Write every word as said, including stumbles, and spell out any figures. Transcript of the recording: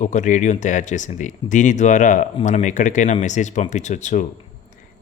ఒక రేడియోని తయారు చేసింది. దీని ద్వారా మనం ఎక్కడికైనా మెసేజ్ పంపించవచ్చు.